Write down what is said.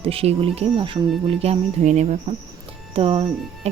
তো সেইগুলিকে বাসনগুলিকে আমি ধুয়ে নেব এখন। তো।